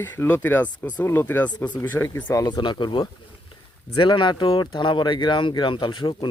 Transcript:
লতিরাজ কচু। লতিরাজ কচু বিষয়ে কিছু আলোচনা করব। জেলা নাটোর, থানা বড়াইগ্রাম, গ্রাম তালসু।